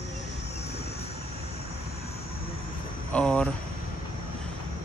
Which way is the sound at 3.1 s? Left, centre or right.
Centre.